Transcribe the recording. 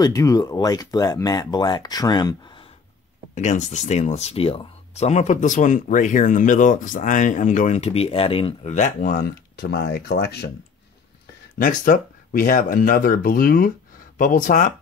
I do like that matte black trim against the stainless steel. So I'm going to put this one right here in the middle because I am going to be adding that one to my collection. Next up, we have another blue Bubbletop.